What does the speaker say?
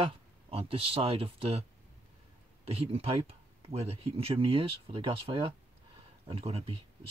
On this side of the heating pipe where the heating chimney is for the gas fire, and going to be